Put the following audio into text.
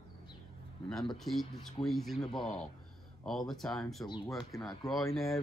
Remember, keep squeezing the ball all the time. So we're working our groin area.